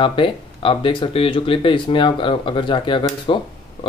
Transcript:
यहाँ पे आप देख सकते हो ये जो क्लिप है इसमें आप अगर जाके अगर इसको